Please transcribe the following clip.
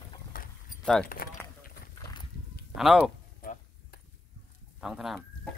ទៅអាណូថងថ្នាំ។